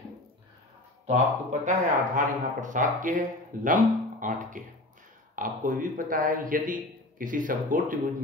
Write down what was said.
तो आपको पता है आधार यहाँ पर 7 के है, लंब 8 के है। आपको ये भी पता है यदि किसी समकोण त्रिभुज।